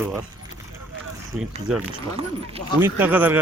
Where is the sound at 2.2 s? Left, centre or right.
Centre.